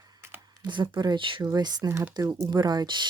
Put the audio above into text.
Заперечую, весь негатив убирають.